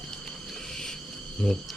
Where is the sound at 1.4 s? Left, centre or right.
Centre.